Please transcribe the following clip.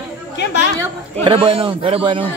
¿Quién va? Pero es bueno, pero es bueno.